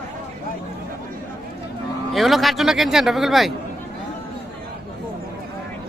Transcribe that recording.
এগুলো কার জন্য কিনছেন রফিকুল ভাই?